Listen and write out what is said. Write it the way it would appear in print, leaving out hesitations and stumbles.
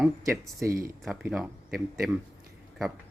274 ครับพี่น้องเต็มๆ ครับ